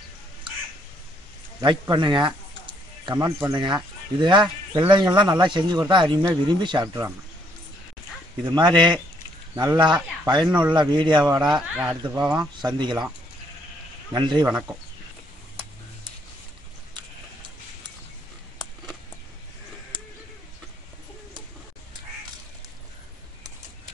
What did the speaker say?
Like பண்ணுங்கள், comment பண்ணுங்கள். இது பிள்ளைங்கள்லாம் நல்லா செஞ்சு கொடுத்தா அருமையாக விரும்பி சாப்பிட்ருவாங்க. இது மாதிரி நல்லா பயனுள்ள வீடியோவோட அடுத்த போவோம் சந்திக்கலாம். நன்றி, வணக்கம்.